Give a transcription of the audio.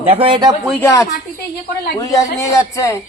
দেখো এটা পুঁই গাছ, মাটিতে ইয়ে করে লাগিয়ে পুঁই গাছ নিয়ে যাচ্ছে।